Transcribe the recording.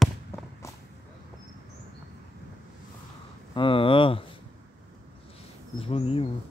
Ah, ah. Dat is wel nieuw.